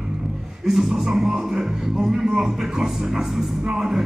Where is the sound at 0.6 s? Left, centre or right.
Centre.